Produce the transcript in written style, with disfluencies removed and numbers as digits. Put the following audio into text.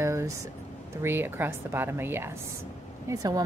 Those three across the bottom a yes. Okay, so one